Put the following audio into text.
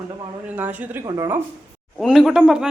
മാളൂനെ ഒന്ന് ആശുപത്രി കൊണ്ടുപോകണം. ഉണ്ണിക്കുട്ടൻ പറഞ്ഞാൽ.